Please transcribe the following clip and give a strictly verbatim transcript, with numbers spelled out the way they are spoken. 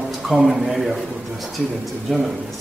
Common area for the students and journalists.